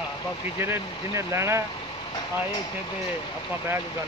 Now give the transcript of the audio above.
باقی جیہنے لینا آئے ایتھے تے آپاں بہہ کے گل۔